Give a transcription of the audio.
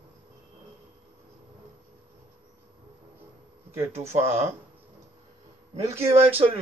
Okay, to form milky white solution.